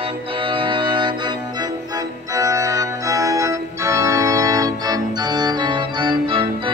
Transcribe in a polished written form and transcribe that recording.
(no speech)